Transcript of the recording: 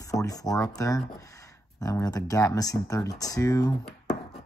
44 up there. Then we have the gap missing 32.